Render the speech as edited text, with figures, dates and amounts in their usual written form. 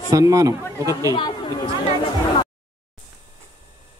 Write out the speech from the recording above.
సన్మానం ఒకటి.